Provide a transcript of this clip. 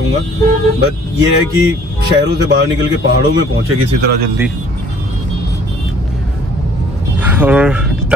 But ये है कि शहरों से बाहर निकल के पहाड़ों में पहुंचे किसी तरह जल्दी। और।